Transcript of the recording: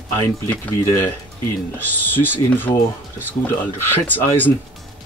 Ein Blick wieder in Sysinfo, das gute alte Schätzeisen.